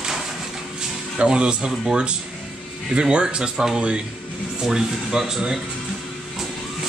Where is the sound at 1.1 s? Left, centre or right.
Right.